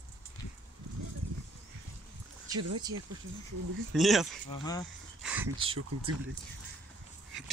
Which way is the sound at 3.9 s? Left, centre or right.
Centre.